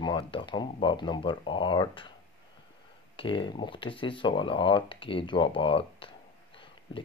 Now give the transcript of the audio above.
जमात दहम बाब नंबर 8 के मुख्तसर सवालात के जवाबात।